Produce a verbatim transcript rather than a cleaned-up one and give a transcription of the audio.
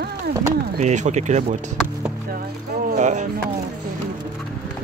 Ah, bien. Mais je crois qu'il n'y a que la boîte. C'est vrai. Oh Ah. non, c'est horrible.